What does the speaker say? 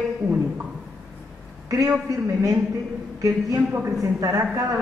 Único. Creo firmemente que el tiempo acrecentará cada